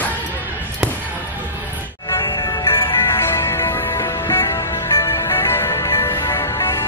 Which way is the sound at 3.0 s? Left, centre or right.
Left.